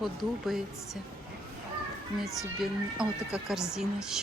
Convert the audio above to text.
Подобається. Не собі. А от така корзиночка.